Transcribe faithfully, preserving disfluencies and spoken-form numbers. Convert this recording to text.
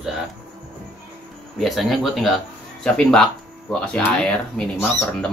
Biasanya gue tinggal siapin bak, gue kasih Hmm. air minimal kerendam.